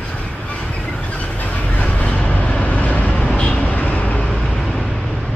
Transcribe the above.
(no speech)